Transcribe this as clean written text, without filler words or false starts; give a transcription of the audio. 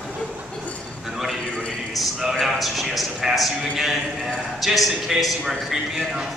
Then what do you do? What do you do? You slow down so she has to pass you again? Yeah. Just in case you weren't creepy enough.